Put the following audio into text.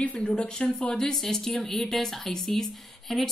Brief introduction for this STM8S ICs and its